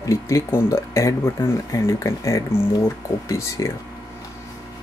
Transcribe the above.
Click on the add button and you can add more copies here.